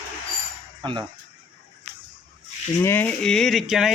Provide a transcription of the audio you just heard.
കണ്ടോ? ഇനി ഈ ഇരിക്കണ.